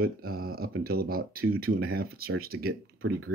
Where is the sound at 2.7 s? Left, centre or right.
Right.